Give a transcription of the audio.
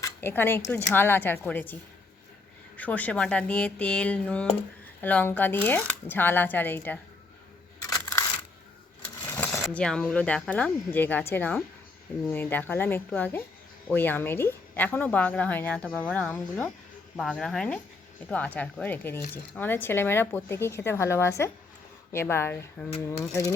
এখানে একটু ঝাল আচার করেছি, সর্ষে বাটা দিয়ে, তেল, নুন, লঙ্কা দিয়ে ঝাল আচার। এইটা যে আমগুলো দেখালাম, যে গাছের আম দেখালাম একটু আগে, ওই আমেরই এখনও বাগড়া হয়নি, এত বড় বড় আমগুলো বাগড়া হয়নি, একটু আচার করে রেখে দিয়েছি। আমাদের ছেলেমেয়েরা প্রত্যেকেই খেতে ভালোবাসে। এবার ওই জন্য।